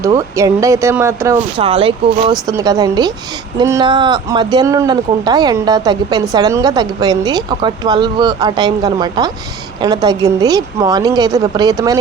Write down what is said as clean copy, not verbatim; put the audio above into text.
ఎండ అయితే మాత్రం చాలా ఎక్కువగా వస్తుంది కదండి. నిన్న మధ్యాహ్నం నుండి అనుకుంటా ఎండ తగ్గిపోయింది, సడన్గా తగ్గిపోయింది. ఒక 12 ఆ టైంకి అనమాట ఎండ తగ్గింది. మార్నింగ్ అయితే విపరీతమైన.